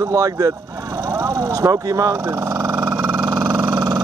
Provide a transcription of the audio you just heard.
Like that. Smoky Mountains.